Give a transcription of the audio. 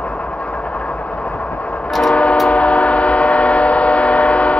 (no speech)